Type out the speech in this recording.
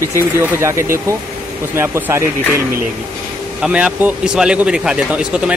पिछली वीडियो को जाके देखो, उसमें आपको सारी डिटेल मिलेगी। अब मैं आपको इस वाले को भी दिखा देता हूँ। इसको तो मैंने